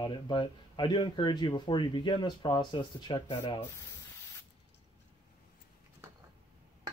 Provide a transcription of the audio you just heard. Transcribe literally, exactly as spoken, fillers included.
It, but I do encourage you before you begin this process to check that out.